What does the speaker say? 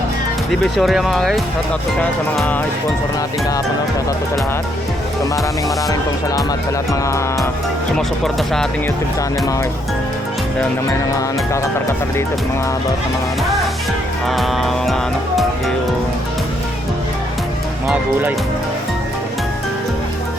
Divisoria mga guys, shout out po sa mga sponsor natin kahapon, no? Shout out po sa lahat. So maraming maraming pong salamat sa lahat mga sumusuporta sa ating YouTube channel mga guys. Ayun, na may mga nagkakatar-katar dito sa mga about na mga ano, yung mga gulay.